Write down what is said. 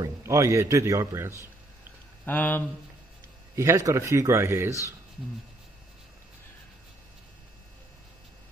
Oh yeah, do the eyebrows. He has got a few grey hairs.